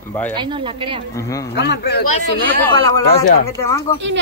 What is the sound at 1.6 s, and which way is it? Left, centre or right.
Speech, left.